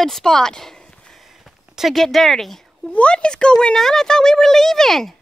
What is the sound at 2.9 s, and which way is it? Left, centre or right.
Speech, left.